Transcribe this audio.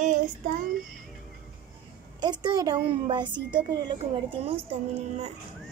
Esto era un vasito, pero lo convertimos también en más.